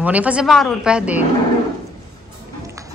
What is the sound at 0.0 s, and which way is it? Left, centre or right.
Speech, centre.